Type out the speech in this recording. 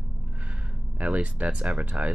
At least that's advertised.